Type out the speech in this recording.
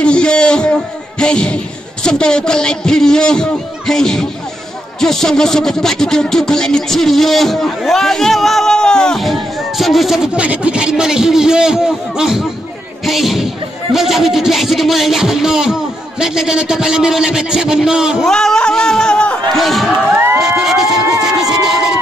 हिँडियो हे सन्तोकलाई video हे यो सङ्घर्षको बाटो त्यो दुःखलाई नि छिडियो। सङ्घर्षको बाटो भिखारी मलाई हिँडियो। हे मैले जब आइसक्यो मलाई ल्या भन्न, लाज लाग्दैन तपाईँलाई मेरो ल्याबलाई छ्या भन्न। राति राति सबैको साथी साथी अगाडि।